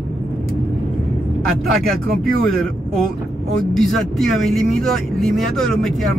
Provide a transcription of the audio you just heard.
Attacca al computer o disattiva il limitatore o metti.